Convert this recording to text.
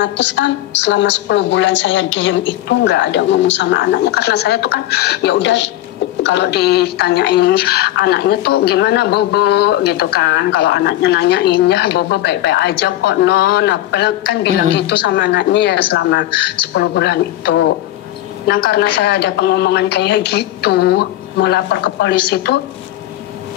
Otomatis kan selama 10 bulan saya diem itu nggak ada ngomong sama anaknya, karena saya tuh kan ya udah kalau ditanyain anaknya tuh gimana Bobo gitu kan, kalau anaknya nanyain ya Bobo baik-baik aja kok non, apa kan bilang gitu sama anaknya ya selama 10 bulan itu. Nah karena saya ada pengomongan kayak gitu, mau lapor ke polisi tuh.